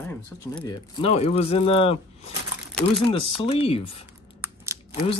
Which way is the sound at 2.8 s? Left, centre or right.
Centre.